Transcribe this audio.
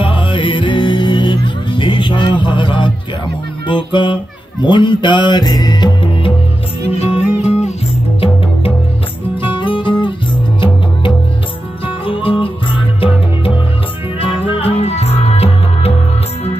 রে, দিশাহারা কেমন বোকা মনটা রে।